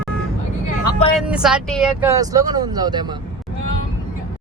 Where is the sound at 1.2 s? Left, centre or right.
Centre.